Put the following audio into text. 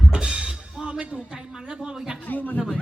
พ่อไม่ถูกใจมันแล้วพ่อไปยักคิ้วมันทำไม